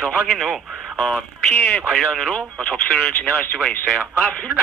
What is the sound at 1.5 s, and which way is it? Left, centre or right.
Speech, left.